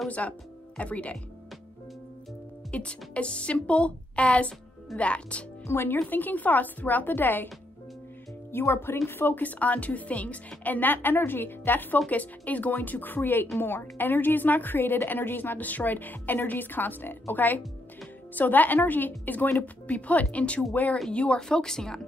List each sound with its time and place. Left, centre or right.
0.2 s a woman's voice: left
2.7 s a woman's voice: centre
5.7 s a woman's voice: left
8.5 s a woman's voice: left; by 22.0 s centre